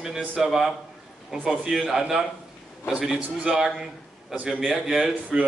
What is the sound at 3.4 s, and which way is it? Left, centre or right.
A man's voice, centre.